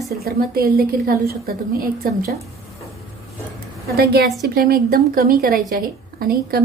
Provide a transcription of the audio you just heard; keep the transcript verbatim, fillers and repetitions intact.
असेल तर मग तेल देखील घालू शकता तुम्ही एक चमचा. आता गॅसची फ्लेम एकदम कमी करायची आहे आणि कमी.